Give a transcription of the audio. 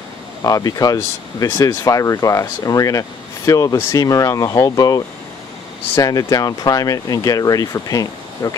because this is fiberglass, and we're gonna fill the seam around the whole boat, sand it down, prime it, and get it ready for paint.